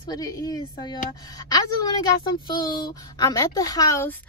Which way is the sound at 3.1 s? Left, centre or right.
Centre.